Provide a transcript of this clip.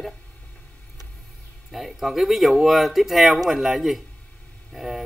Đó. Đấy, còn cái ví dụ tiếp theo của mình là cái gì?